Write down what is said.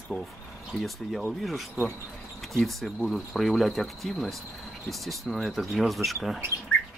Если я увижу, что птицы будут проявлять активность, естественно, это гнездышко.